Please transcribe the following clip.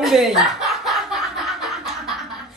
Também.